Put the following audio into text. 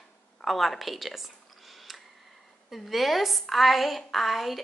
A lot of pages. This I eyed